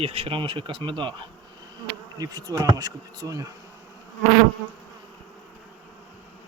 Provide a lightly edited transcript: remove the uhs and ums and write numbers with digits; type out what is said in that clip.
Є ще рамочка якась медова. Ліпше цю рамочку підсуню.